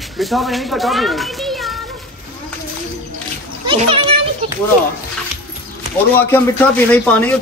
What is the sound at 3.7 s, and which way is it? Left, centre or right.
Speech, centre.